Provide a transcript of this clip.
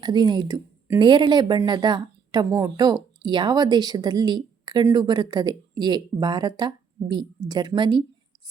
15. ನೇರಳೆ ಬಣ್ಣದ ಟೊಮೊಟೊ ಯಾವ ದೇಶದಲ್ಲಿ ಕಂಡುಬರುತ್ತದೆ? A Bharat, B Germany.